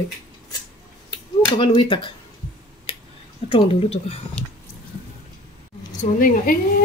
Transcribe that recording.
Ka van ui tak a tawng duh lutuk a. Chuan engah em.